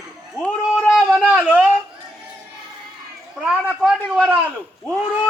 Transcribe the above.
ఊరూరా వనాలు, ప్రాణకోటికి వరాలు. ఊరు.